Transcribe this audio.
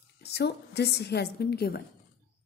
So this has been given.